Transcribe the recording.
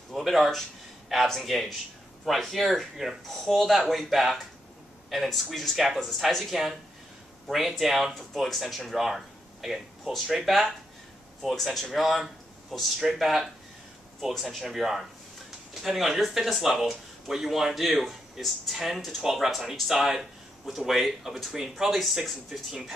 A little bit arched, abs engaged. From right here, you're going to pull that weight back and then squeeze your scapulas as tight as you can. Bring it down for full extension of your arm. Again, pull straight back, full extension of your arm, pull straight back, full extension of your arm. Depending on your fitness level, what you want to do is 10 to 12 reps on each side with a weight of between probably 6 and 15 pounds.